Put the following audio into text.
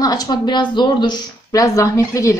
Açmak biraz zordur. Biraz zahmetli gelir.